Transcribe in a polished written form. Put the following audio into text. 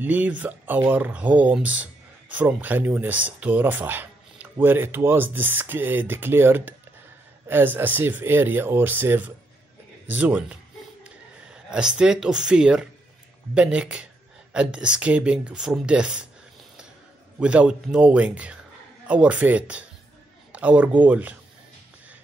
Leave our homes from Khan Yunis to Rafah, where it was declared as a safe area or safe zone. A state of fear, panic, and escaping from death without knowing our fate, our goal.